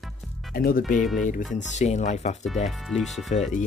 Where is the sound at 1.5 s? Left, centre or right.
Left.